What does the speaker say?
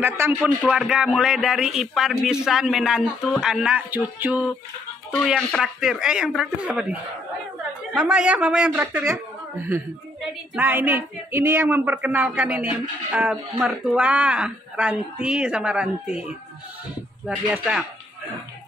Datang pun keluarga mulai dari ipar, bisan, menantu, anak, cucu, tuh yang traktir. Yang traktir siapa nih? Mama ya, mama yang traktir ya. Nah, ini yang memperkenalkan ini mertua Ranti sama Ranti. Luar biasa.